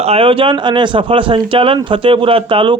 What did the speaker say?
આયોજન અને સફળ સંચાલન ફતેપુરા તાલુકા.